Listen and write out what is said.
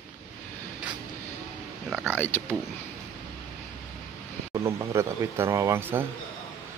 Ini KAI Cepu. Penumpang kereta api Dharma Wangsa.